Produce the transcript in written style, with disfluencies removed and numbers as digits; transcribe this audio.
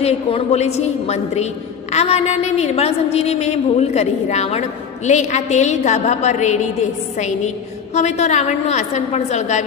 કોણ બોલે છે? મંત્રી. આ વાનરને નિર્બળ સમજીને મેં ભૂલ કરી. રાવણ, લે આ તેલ ગાભા પર રેડી દે. સૈનિક, હવે તો રાવણનું આસન પણ સળગાવી.